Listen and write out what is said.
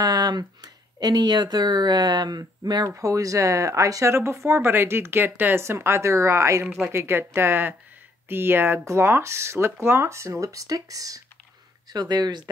any other Mariposa eyeshadow before, but I did get some other items, like I got the gloss, lip gloss, and lipsticks. So there's